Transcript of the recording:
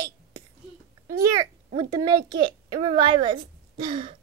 Here with the med kit, revive us.